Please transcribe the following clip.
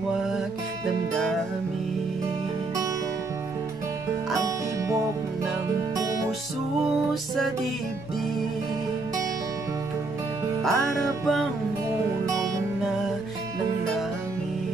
Damdamin ang tibok ng puso sa dibdib, para bang hulog na ng langit.